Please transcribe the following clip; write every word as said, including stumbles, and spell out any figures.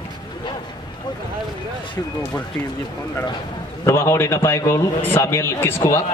ᱱᱚᱣᱟ ᱦᱚᱸ ᱟᱹᱰᱤ ᱱᱟᱯᱟᱭ ᱜᱳᱞ ᱥᱟᱢᱤᱭᱮᱞ ᱠᱤᱥᱠᱩᱣᱟᱜ।